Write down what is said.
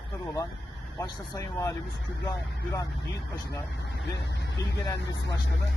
Olan başta Sayın Valimiz Kübra Güran Yiğitbaşı'na ve İl Genel Meclisi Başkanı.